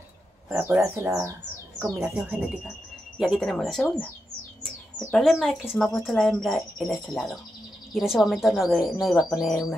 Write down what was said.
Para poder hacer la combinación genética. Y aquí tenemos la segunda. El problema es que se me ha puesto la hembra en este lado. Y en ese momento no iba a poner una.